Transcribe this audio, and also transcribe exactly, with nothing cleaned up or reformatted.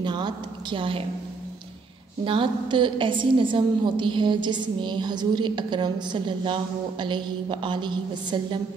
नात क्या है? नात ऐसी नज़म होती है जिसमें हज़ूर अकरम सल्लल्लाहु अलैहि वसल्लम।